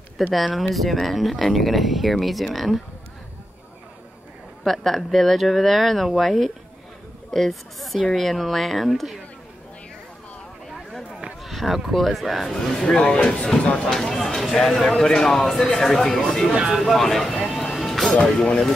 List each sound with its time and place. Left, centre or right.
0.2 s speech: centre
4.6 s speech: centre
11.4 s speech: centre; by 13.8 s left
13.8 s speech: centre
17.4 s music: centre
18.4 s speech: left